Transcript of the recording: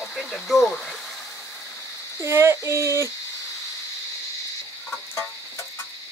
Open the door.